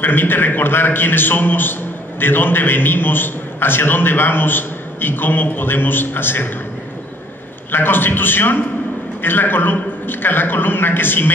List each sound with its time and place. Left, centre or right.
0.0 s a man's voice: left
7.7 s a man's voice: left